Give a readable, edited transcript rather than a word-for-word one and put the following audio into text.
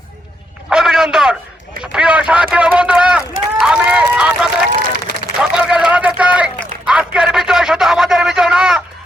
অভিনন্দন। প্রিয় সাথী ও বন্ধুরা, আমি আপনাদের সকলকে জানাতে চাই, আজকের বিজয় শুধু আমাদের বিজয় না।